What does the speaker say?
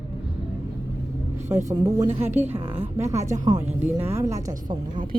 ไฟสมบูรณ์นะคะพี่ขาแม่ค้าจะห่ออย่างดีนะ เวลาจัดส่งนะคะพี่